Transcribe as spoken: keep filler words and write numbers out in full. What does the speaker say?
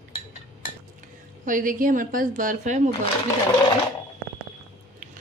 और ये देखिए हमारे पास बर्फ़ है, वो बर्फ़ भी डालेंगे।